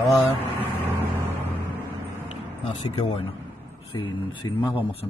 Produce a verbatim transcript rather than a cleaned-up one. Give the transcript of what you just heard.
Así que bueno, sin, sin más vamos a